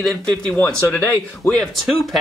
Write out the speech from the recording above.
than 51. So today, we have two